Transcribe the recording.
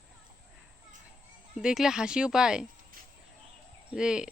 দেখলে হাসিও পায় যে।